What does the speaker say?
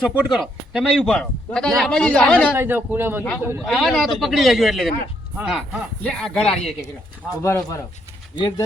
Support કરો, તમે અહીં ઉભા રહો. કદાચ આ બાજુ આવે ને, કહી દઉં, ખૂણામાં કીધું. આવે ને તો પકડી લેજો એટલે તમે. હા, લે આ ઘર આવીએ કે છે. ઉભા રહો, ઉભા રહો. એક.